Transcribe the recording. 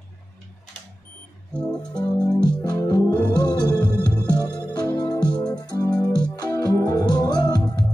(no speech)